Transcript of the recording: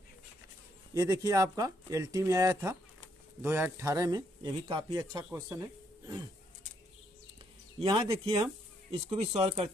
ये देखिए आपका LT में आया था 2018 में, ये भी काफ़ी अच्छा क्वेश्चन है। यहाँ देखिए हम इसको भी सॉल्व करते।